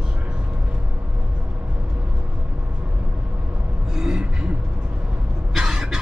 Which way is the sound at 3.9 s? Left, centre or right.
Centre.